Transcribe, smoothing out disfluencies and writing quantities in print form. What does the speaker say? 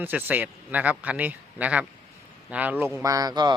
เศษๆนะครับคันนี้นะครับ นะลงมาก็